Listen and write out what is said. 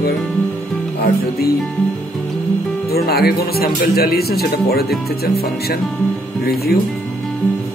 পারেন। আর যদি ধরুন আগে কোনো স্যাম্পল চালিয়েছেন, সেটা পরে দেখতে চান, ফাংশন, রিভিউ।